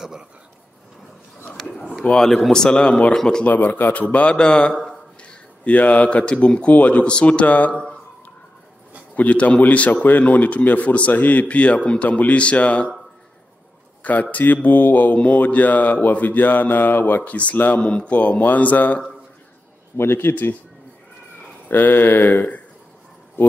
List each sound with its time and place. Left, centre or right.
1.8 s a man's voice: left
3.4 s a man's voice: left
9.1 s a man's voice: left
14.0 s a man's voice: left
20.0 s a man's voice: left
21.6 s speech: left